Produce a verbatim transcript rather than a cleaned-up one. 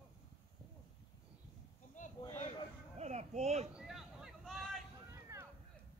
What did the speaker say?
Come on, boy. Hold up, boy.